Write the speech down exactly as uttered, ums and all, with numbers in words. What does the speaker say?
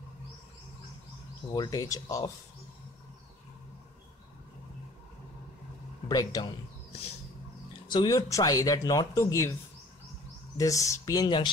Voltage of breakdown. So we would try that not to give this P N junction.